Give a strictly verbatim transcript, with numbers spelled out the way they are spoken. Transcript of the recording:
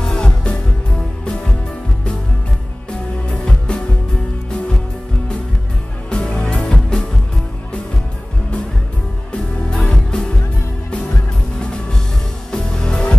(no speech)